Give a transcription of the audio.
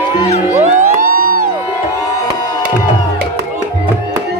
(no speech)